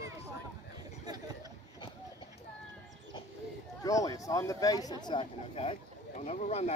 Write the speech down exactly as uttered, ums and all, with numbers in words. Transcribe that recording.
Julius, on the base at second, okay? Don't overrun that.